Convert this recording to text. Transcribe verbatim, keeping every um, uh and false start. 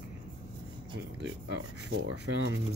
We'll do our four films.